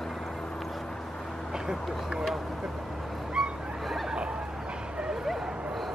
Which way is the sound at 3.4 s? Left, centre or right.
Centre.